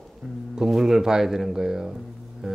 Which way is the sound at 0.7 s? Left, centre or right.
Centre.